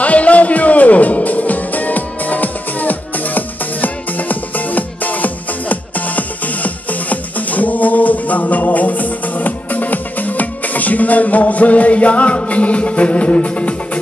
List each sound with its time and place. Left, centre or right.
0.0 s music: left